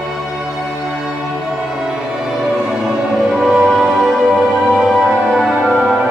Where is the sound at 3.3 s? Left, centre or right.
Centre.